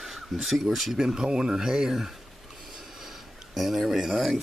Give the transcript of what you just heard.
You can see where she's been pulling her hair and everything.